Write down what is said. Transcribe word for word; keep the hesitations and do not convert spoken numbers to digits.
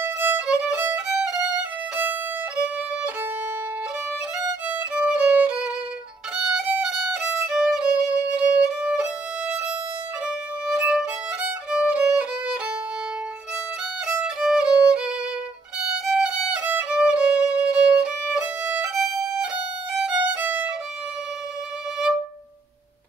(no speech)